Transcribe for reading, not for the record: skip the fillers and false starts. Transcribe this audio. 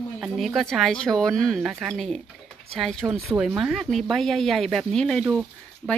อันนี้ก็ชายชนนะคะนี่ชายชนสวยมากนี่ใบใหญ่ๆแบบนี้เลยดูใบ